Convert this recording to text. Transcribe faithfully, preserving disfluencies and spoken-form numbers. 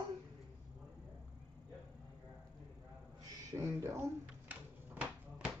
Shane Doan.